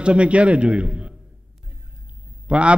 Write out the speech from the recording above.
તમે ક્યારે જોયો? પણ આ